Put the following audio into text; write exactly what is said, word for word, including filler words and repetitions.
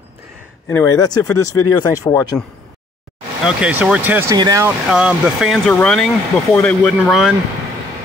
Anyway, that's it for this video. Thanks for watching. Okay, so we're testing it out. Um, the fans are running. Before they wouldn't run.